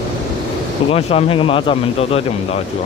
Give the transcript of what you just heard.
不管选片个嘛，咱们都都点唔到住。